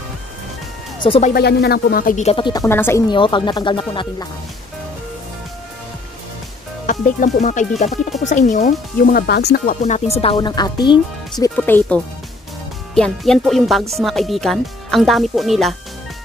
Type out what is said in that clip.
So subaybayan nyo na lang po mga kaibigan. Pakita ko na lang sa inyo pag natanggal na po natin lahat. Update lang po mga kaibigan. Pakita ko po sa inyo yung mga bags na kuha po natin sa dahon ng ating sweet potato. Yan po yung bags mga kaibigan. Ang dami po nila.